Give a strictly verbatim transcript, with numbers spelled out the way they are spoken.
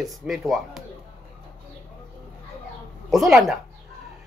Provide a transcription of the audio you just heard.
Mets-toi. Ozolanda.